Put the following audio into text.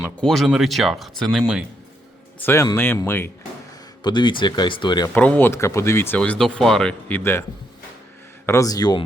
Кожен рычаг, це не ми. Це не ми. Подивіться, яка історія. Проводка, подивіться, ось до фари йде. Разъём.